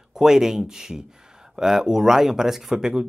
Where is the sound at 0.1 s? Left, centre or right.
Centre.